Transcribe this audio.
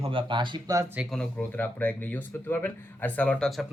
হবে আপনার 80 প্লাস, যে কোনো গ্রোথের আপনারা এগুলো ইউজ করতে পারবেন। আর সালোয়ারটা হচ্ছে।